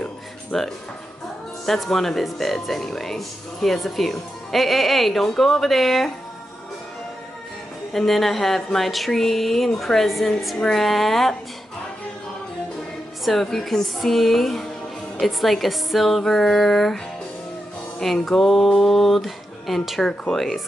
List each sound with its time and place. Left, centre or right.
0.0 s music: centre
1.7 s speech: centre
7.9 s speech: centre
13.2 s speech: centre
18.0 s speech: centre